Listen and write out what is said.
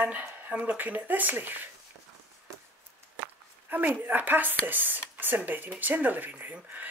And I'm looking at this leaf. I mean, I passed this Cymbidium, it's in the living room.